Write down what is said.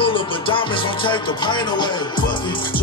But diamonds don't take the pain away. Fuck it.